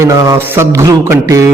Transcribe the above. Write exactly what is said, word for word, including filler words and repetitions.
సద్గురువు కంటే.